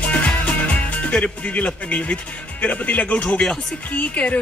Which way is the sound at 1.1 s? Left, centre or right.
Left.